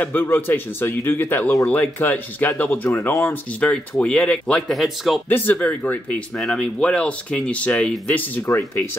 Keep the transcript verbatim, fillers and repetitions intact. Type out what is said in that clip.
have boot rotation, so you do get that lower leg cut. She's got double jointed arms. She's very toyetic. Like the head sculpt. This is a very great piece, man. I mean, what else can you say? This is a great piece.